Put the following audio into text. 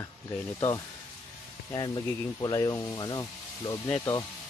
Gaya nito. Yan, magiging pula yung loob nito.